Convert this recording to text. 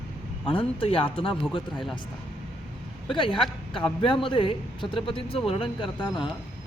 अनंत यातना भोगत राहिला असता. बघा, ह्या काव्यामध्ये छत्रपतींचं वर्णन करताना.